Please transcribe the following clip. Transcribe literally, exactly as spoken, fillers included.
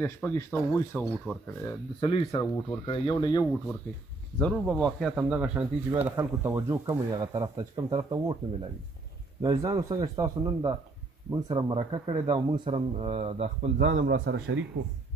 شپږ ویشت سوه اووه سوه ووټ ورکړی، څلوېښت سره ووټ ورکړی، یو له یو ووټ ورکړي، ضرور به واقعیت همدغه شانتي چې بیا د خلکو توجه کمه وي هغه طرف ته چې کوم طرف ته ووټ نه میلاوي. نو عزیزانو، څنګه چې تاسو نن دا موږ سره مرکه کړې ده او موږ سره د خپل ځان هم را سره شریک.